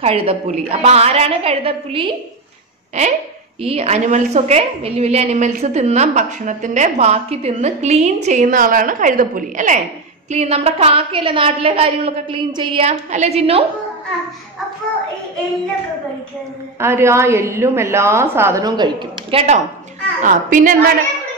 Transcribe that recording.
കഴുതപ്പുലി. അപ്പൊ ആരാണ് കഴുതപ്പുലി? ഈ അനിമൽസ് ഒക്കെ, വലിയ വലിയ അനിമൽസ് തിന്ന ഭക്ഷണത്തിന്റെ ബാക്കി തിന്ന് ക്ലീൻ ചെയ്യുന്ന ആളാണ് കഴുതപ്പുലി അല്ലേ? ക്ലീൻ, നമ്മുടെ കാക്കയല്ലേ നാട്ടിലെ കാര്യങ്ങളൊക്കെ ക്ലീൻ ചെയ്യാ അല്ലേ ചിന്നു? ആ എല്ലും എല്ലാ സാധനവും കഴിക്കും കേട്ടോ. ആ പിന്നെന്താണ്?